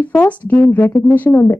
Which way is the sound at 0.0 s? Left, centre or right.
Left.